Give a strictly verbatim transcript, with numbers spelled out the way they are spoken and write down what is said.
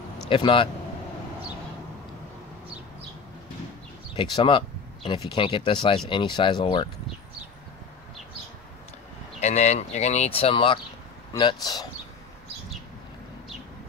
If not, pick some up. And if you can't get this size, any size will work. And then you're gonna need some lock nuts.